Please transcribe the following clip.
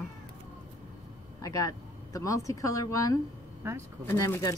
I got the multicolor one. That's cool. And then we got a